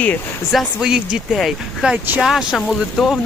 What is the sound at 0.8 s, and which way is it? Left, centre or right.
Speech, centre.